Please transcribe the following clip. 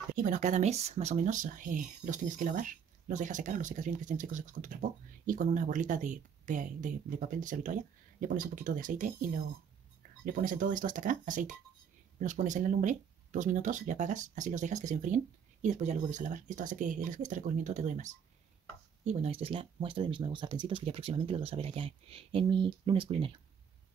Y bueno, cada mes más o menos los tienes que lavar, los dejas secar o los secas bien que estén secos secos con tu trapo y con una borlita de papel de servitoalla le pones un poquito de aceite y le pones en todo esto hasta acá aceite. Los pones en la lumbre 2 minutos, le apagas, así los dejas que se enfríen y después ya los vuelves a lavar. Esto hace que este recubrimiento te dure más. Y bueno, esta es la muestra de mis nuevos sartencitos que ya próximamente los vas a ver allá en mi lunes culinario.